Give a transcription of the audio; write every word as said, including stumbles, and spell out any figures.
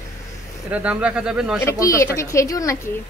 এটা দাম রাখা যাবে নয়শো পঞ্চাশ টাকা। এটা কি খেজুর নাকি?